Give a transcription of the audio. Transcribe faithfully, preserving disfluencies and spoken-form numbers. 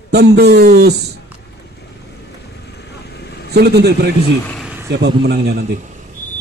Tembus. Sulit untuk diprediksi siapa pemenangnya nanti.